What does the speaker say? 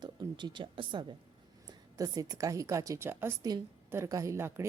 उंचीच्या असाव्या. तसेच काही काचेच्या असतील तर काही लाकडी.